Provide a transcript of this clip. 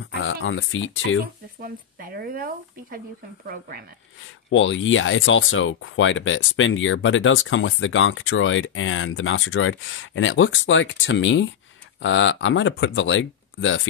On the feet, too. I think this one's better, though, because you can program it. Well, yeah, it's also quite a bit spendier, but it does come with the Gonk droid and the Mouser droid. And it looks like, to me, I might have put the feet.